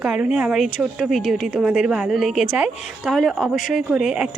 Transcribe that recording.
কারণে আমার এই ছোট্ট ভিডিওটি তোমাদের ভালো লেগে যায়, তাহলে অবশ্যই করে একটা